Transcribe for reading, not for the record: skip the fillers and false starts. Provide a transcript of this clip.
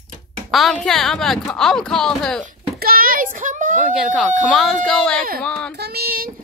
I will call her. Guys, come on. Let me get a call. Come on, let's go, Ed. Come on. Come in.